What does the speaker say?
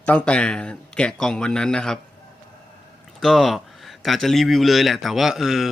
ตั้งแต่แกะกล่องวันนั้นนะครับ ก็กะจะรีวิวเลยแหละ แต่ว่า